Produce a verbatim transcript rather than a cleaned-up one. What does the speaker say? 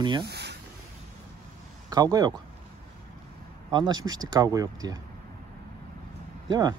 Ya? Kavga yok. Anlaşmıştık kavga yok diye. Değil mi?